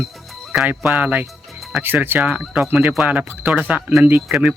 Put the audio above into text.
काय पळालाय, अक्षरशः टॉपमध्ये पळाला, फक्त थोडासा नंदी कमी.